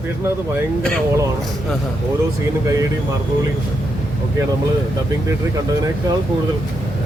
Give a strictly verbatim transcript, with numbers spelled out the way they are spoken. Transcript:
തിയേറ്ററിനകത്ത് ഭയങ്കര ഓളമാണ്. ഓരോ സീനും കൈയടിയും മാർക്കോളിയും ഒക്കെയാണ്. നമ്മൾ ഡബിങ് തിയേറ്ററിൽ കണ്ടതിനേക്കാൾ കൂടുതൽ.